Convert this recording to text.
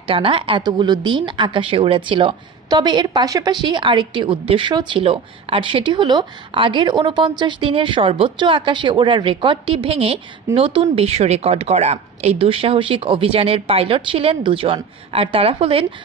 টানা এতগুলো দিন আকাশে উড়েছিল। তবে এর পাশাপাশি আরেকটি উদ্দেশ্যও ছিল, আর সেটি হলো আগের 49 দিনের সর্বোচ্চ আকাশে ওড়ার রেকর্ডটি ভেঙে নতুন বিশ্ব রেকর্ড করা। এই দুঃসাহসিক অভিযানের পাইলট ছিলেন দুজন, আর তারা হলেন